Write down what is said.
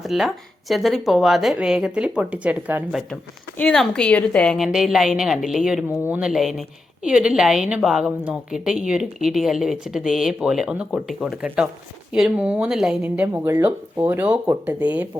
മാത്രമല്ല ചെതറിപ്പോവാതെ വേഗത്തിൽ പൊട്ടിച്ചെടുക്കാനും പറ്റും. ഇനി നമുക്ക് ഈ ഒരു തേങ്ങന്റെ ലൈന് കണ്ടില്ലേ, ഈ ഒരു 3 ലൈന്, ഈ ഒരു ലൈന് ഭാഗം നോക്കിയിട്ട് ഈ ഒരു ഇടികല്ല് വെച്ചിട്ട് ഇതേപോലെ ഒന്ന് കൊട്ടി കൊടുക്കട്ടോ. ഈ ഒരു 3 ലൈനിന്റെ മുകളിലും ഓരോ കൊട്ട് ഇതേപോലെ.